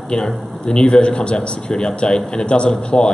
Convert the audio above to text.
The new version comes out with a security update and it doesn't apply.